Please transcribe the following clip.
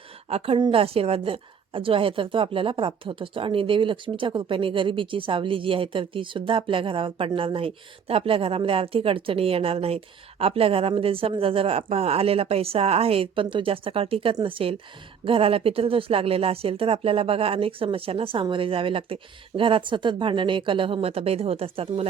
अखंड आशीर्वाद जो आहे तर तो आपल्याला प्राप्त होत असतो. आणि देवी लक्ष्मीच्या कृपेने गरिबीची सावली जी आहे तर ती सुद्धा आपल्या घरावर पडणार नाही. तर आपल्या घरामध्ये आर्थिक अडचणी येणार नाहीत. आपल्या घरामध्ये समजा जर आलेला पैसा आहे पण तो जास्त काळ टिकत नसेल, घराला पितृदोष लागलेला असेल तर आपल्याला बघा अनेक समस्यांना सामोरे जावे लागते. घरात सतत भांडणे, कलह, मतभेद होत असतात. मुला.